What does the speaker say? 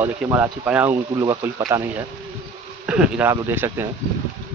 और देखिए मराठी पाया हूँ, उनको लोगों का कोई पता नहीं है। इधर आप लोग देख सकते हैं।